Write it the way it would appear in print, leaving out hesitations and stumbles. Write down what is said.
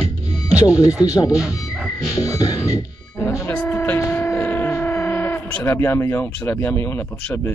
Ciągle jesteś żabą. Natomiast tutaj przerabiamy ją na potrzeby.